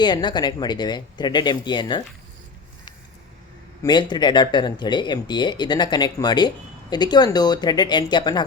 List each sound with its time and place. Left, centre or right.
0.0 s speech: centre
3.8 s speech: centre